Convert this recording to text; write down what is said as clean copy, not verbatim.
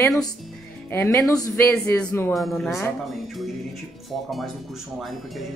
Menos vezes no ano, né? Exatamente. Hoje a gente foca mais no curso online porque a gente